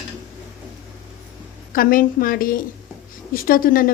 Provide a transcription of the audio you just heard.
Comment ಮಾಡಿ. ಇಷ್ಟೊತ್ತು ನನ್ನ.